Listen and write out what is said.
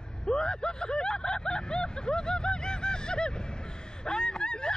What the fuck? What the fuck is this shit?